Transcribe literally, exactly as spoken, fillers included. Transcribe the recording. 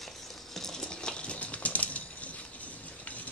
(no speech)